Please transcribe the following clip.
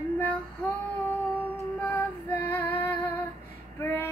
The home of the brave.